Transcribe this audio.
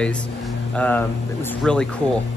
It was really cool.